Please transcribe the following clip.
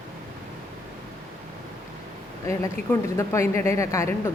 ഇളക്കിക്കൊണ്ടിരുന്നപ്പോൾ അതിന്റെ ഇടയിൽ കരണ്ട്.